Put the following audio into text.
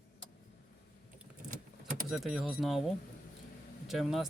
Запустити його знову. Чи в нас